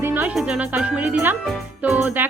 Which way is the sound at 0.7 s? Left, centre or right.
Right.